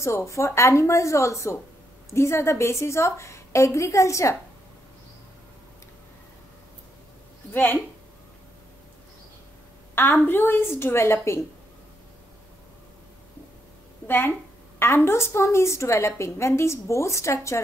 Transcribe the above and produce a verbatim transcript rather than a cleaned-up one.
For animals also. These are the basis of agriculture. When embryo is developing, when endosperm is developing, when these both structures